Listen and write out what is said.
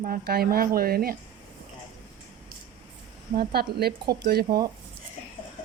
มาไกลมากเลยเนี่ย มาตัดเล็บขบโดยเฉพาะ